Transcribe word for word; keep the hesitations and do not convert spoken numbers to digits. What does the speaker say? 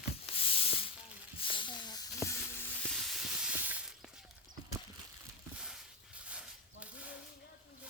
ก็ยังจะแบบนี้